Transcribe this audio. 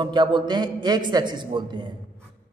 हम क्या बोलते हैं, एक्स एक्सिस बोलते हैं।